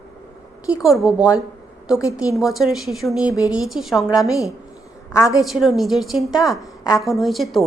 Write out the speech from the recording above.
কি করব বল, তোকে 3 বছরের শিশু নিয়ে বেরিয়েছি সংগ্রামে। আগে ছিল নিজের চিন্তা, এখন হয়েছে তোর।